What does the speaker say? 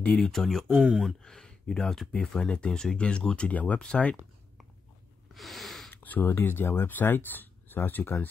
Did it on your own. You don't have to pay for anything. So you just go to their website. So this is their website. So as you can